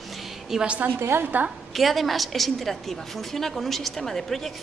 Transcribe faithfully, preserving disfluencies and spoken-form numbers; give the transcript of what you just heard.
Y bastante alta, que además es interactiva. Funciona con un sistema de proyección.